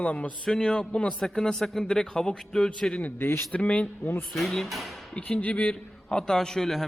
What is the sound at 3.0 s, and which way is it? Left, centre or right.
Speech, left.